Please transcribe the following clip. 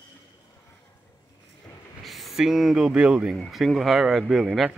Single building, single high-rise building. That's